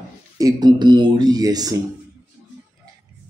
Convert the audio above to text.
Egungun orí ẹṣin.